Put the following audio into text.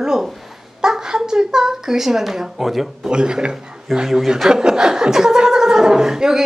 딱 한 줄 딱 그으시면 돼요. 어디요? 어딜까요? 여기 이렇게? 잠깐. 여기.